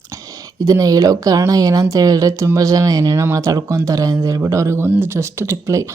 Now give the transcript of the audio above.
ಇದನ್ನು ಹೇಳೋ ಕಾರಣ ಏನಂತ ಹೇಳಿದ್ರೆ, ತುಂಬ ಜನ ಏನೇನೋ ಮಾತಾಡ್ಕೊತಾರೆ ಅಂತ ಹೇಳ್ಬಿಟ್ಟು ಅವ್ರಿಗೊಂದು ಜಸ್ಟ್ ರಿಪ್ಲೈ.